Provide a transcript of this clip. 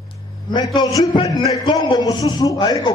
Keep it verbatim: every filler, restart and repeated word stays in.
Mais tozwi mpe Ne Kongo mosusu aye.